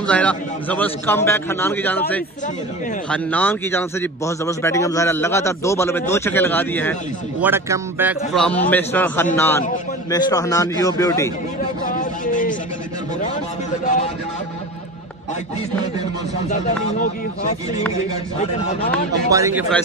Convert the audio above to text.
मुजाहिरा, जबरदस्त come back Hannan की जानिब से, हन्नान की जानिब से जी बहुत जबरदस्त बैटिंग का मुजाहिरा, लगातार दो बॉलों में दो छक्के लगा दिए हैं। What a comeback from Mister Hannan, Mister Hannan you beauty. ज़्यादा नहीं होगी, खास नहीं होंगे, लेकिन हन्नान अंपायरिंग के।